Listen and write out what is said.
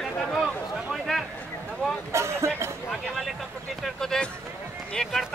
इधर आगे वाले कंपटीटर को देख, ये करता।